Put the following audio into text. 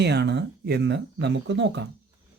എന്ന് നമുക്ക് നോക്കാം.